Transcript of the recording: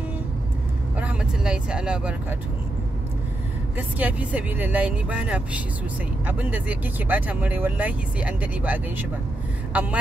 Rahmatullahi ta'ala barakatuhu. Gaskiya fi sabilillahi ni bana fushi sosai. Abinda zai yake bata min rai, wallahi sai an daɗe ba a gan shi ba, amma.